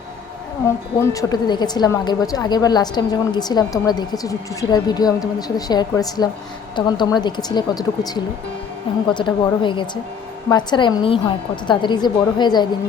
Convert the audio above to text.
কোন ছোটোতে দেখেছিলাম আগের বছর, আগেরবার লাস্ট টাইম যখন গেছিলাম তোমরা দেখেছো চুচুড়ার ভিডিও আমি তোমাদের সাথে শেয়ার করেছিলাম, তখন তোমরা দেখেছিলে কতটুকু ছিল, এখন কতটা বড় হয়ে গেছে। বাচ্চারা এমনিই হয়, কত তাড়াতাড়ি যে বড় হয়ে যায় দিন।